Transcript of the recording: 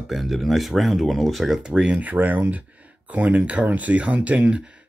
Ended a nice round one. It looks like a 3-inch round. Coin and currency hunting.